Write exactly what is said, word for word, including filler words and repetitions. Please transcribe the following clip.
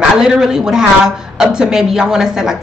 I literally would have up to maybe, I wanna say like